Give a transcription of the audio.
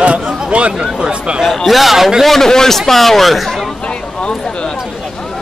One horsepower. Yeah, 1 horsepower.